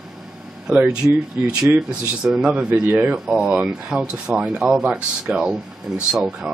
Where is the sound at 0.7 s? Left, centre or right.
Centre.